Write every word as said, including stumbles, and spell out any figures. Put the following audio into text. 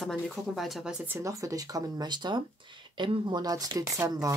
Wir gucken weiter, was jetzt hier noch für dich kommen möchte im Monat Dezember.